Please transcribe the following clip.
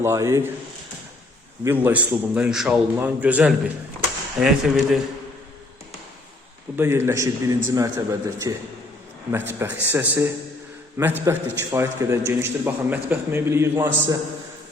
Layiq villa üslubunda inşa olunan gözəl bir həyət evidir. Burada yerləşir birinci mərtəbədəki mətbəx hissəsi. Mətbəx də kifayət qədər genişdir. Baxın, mətbəx mebeli yığılan hissə.